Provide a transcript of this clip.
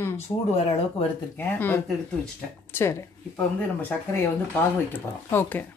சூடு வர அளவுக்கு வறுத்துருக்கேன். வறுத்து எடுத்து வச்சுட்டேன். சரி. இப்போ வந்து நம்ம சர்க்கரையை வந்து பாகு வைக்க போகிறோம். ஓகே.